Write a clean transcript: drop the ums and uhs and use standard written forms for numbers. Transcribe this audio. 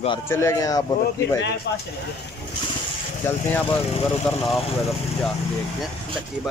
घर चले गए हैं अब लक्की भाई के। चलते हैं अब, अगर उधर ना हुआ तो फिर जाके देखते हैं लक्की भाई।